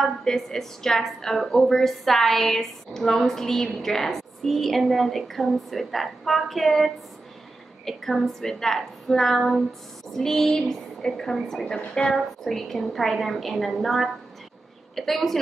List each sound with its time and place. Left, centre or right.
0.0 s a woman's voice: centre
7.8 s a sound: centre
12.2 s a woman's voice: centre